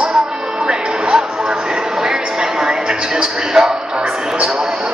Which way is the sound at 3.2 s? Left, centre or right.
Right.